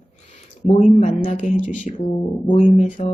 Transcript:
모임 만나게 해주시고 모임에서